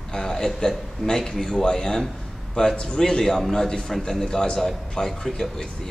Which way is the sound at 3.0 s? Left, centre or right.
Centre.